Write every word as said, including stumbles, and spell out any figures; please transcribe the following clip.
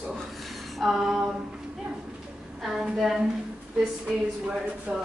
So, um, yeah. And then this is where the